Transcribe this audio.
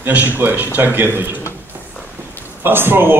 Ja shikoj, shi ça geto që. Fast forward.